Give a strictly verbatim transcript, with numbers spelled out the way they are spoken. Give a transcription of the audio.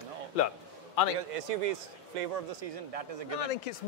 No. Look, I think S U Vs flavor of the season, that is a given. I think it's